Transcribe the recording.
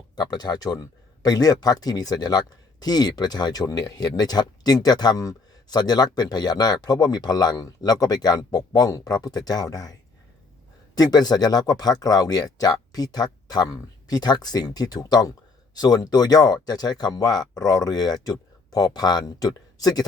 กับประชาชน ไปเลือกพรรคที่มีสัญลักษณ์ที่ประชาชนเนี่ยเห็นได้ชัด จึงจะทำสัญลักษณ์เป็นพญานาค เพราะว่ามีพลังแล้วก็เป็นการปกป้องพระพุทธเจ้าได้ จึงเป็นสัญลักษณ์ว่าพรรคเราเนี่ยจะพิทักษ์ธรรม พิทักษ์สิ่งที่ถูกต้อง ส่วนตัวย่อจะใช้คำว่ารอเรือจุดพอพานจุด ซึ่งจะ